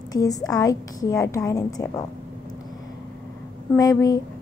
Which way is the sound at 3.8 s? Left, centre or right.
Centre.